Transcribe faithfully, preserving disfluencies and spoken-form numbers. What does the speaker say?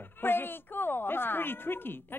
Pretty cool, huh? That's pretty tricky.